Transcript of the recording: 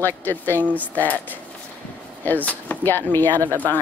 Selected things that has gotten me out of a bind.